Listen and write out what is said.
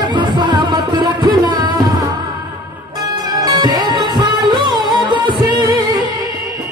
वफा मत रखना बेवफा लोगों से।